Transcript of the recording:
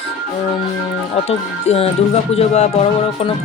অত দুর্গা পুজো বা বড় বড় কোনো।